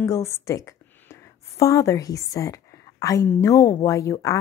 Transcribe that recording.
Stick. "Father," he said, "I know why you